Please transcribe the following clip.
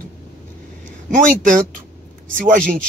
No entanto, se o agente